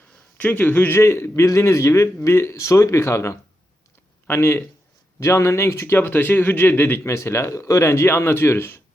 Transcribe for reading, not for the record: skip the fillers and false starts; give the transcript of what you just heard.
Çünkü hücre bildiğiniz gibi bir soyut bir kavram. Hani canlının en küçük yapı taşı hücre dedik mesela. Öğrenciye anlatıyoruz.